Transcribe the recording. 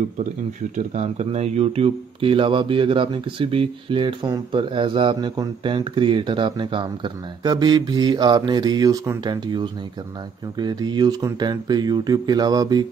पर in future काम करना है। यूट्यूब के अलावा भी अगर आपने किसी भी प्लेटफॉर्म पर एज आपने कंटेंट क्रिएटर आपने काम करना है, कभी भी आपने reuse content use नहीं करना है, क्योंकि रीयूज कंटेंट पे यूट्यूब के अलावा भी